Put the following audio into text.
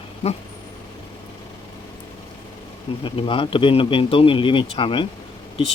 နော်ဒီမှာတစ်ပင်နှစ်ပင်သုံးပင်လေးပင်ချမယ်။